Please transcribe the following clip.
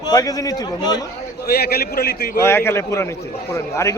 কয় কেজি নিতে মিনিমাম? ওই একালি পুরো নিতে হইব। একালে পুরো নিতে, পুরো। আর।